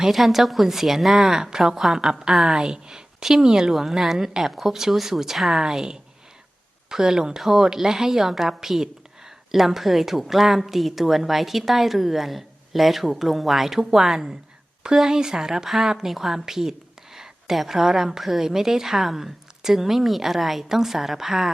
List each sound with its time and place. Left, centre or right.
0.1 s a woman's voice: centre